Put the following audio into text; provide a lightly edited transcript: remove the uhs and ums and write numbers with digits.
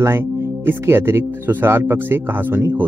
लाएं। इसके अतिरिक्त ससुराल पक्ष से कहासुनी हो।